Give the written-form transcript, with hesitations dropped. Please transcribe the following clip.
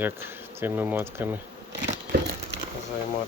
Як тими матками займатися.